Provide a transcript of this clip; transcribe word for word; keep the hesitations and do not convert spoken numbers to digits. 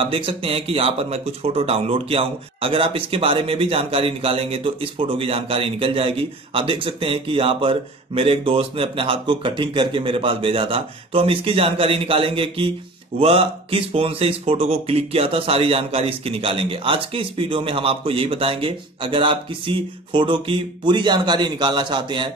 आप देख सकते हैं कि यहाँ पर मैं कुछ फोटो डाउनलोड किया हूँ। अगर आप इसके बारे में भी जानकारी निकालेंगे तो इस फोटो की जानकारी निकल जाएगी। आप देख सकते हैं कि यहाँ पर मेरे एक दोस्त ने अपने हाथ को कटिंग करके मेरे पास भेजा था, तो हम इसकी जानकारी निकालेंगे कि वह किस फोन से इस फोटो को क्लिक किया था, सारी जानकारी इसकी निकालेंगे। आज के इस वीडियो में हम आपको यही बताएंगे। अगर आप किसी फोटो की पूरी जानकारी निकालना चाहते हैं।